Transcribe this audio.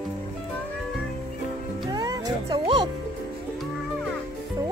It's a wolf.